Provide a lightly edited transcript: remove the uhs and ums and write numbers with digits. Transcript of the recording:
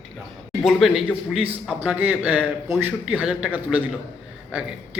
বলবেন, এই যে পুলিশ আপনাকে 65,000 টাকা তুলে দিল, কি?